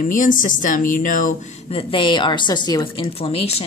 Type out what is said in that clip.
Immune system, you know that they are associated with inflammation.